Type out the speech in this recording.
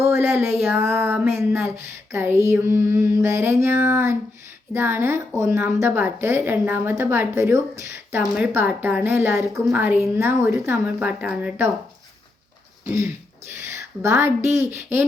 പോലലയാമെന്നാൽ കഴിയും വരെ ഞാൻ. ഇതാണ് ഒന്നാമത്തെ പാട്ട്. രണ്ടാമത്തെ പാട്ടൊരു തമിഴ് പാട്ടാണ്, എല്ലാവർക്കും അറിയുന്ന ഒരു തമിഴ് പാട്ടാണ് കേട്ടോ. വാടി.